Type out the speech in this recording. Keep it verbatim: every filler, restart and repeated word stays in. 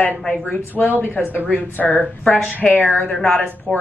Than my roots will, because the roots are fresh hair, they're not as porous.